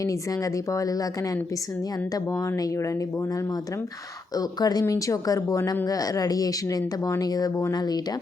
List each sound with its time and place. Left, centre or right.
4.4 s speech: left